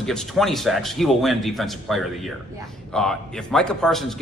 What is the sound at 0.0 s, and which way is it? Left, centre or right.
A man's voice, centre.